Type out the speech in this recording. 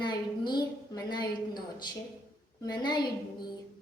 Минають дні, минають ночі, минають дні.